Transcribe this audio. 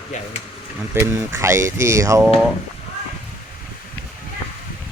มันเป็นไข่ที่เขา